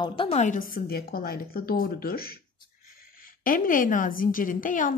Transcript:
Oradan ayrılsın diye kolaylıkla, doğrudur. mRNA zincirinde yanlış.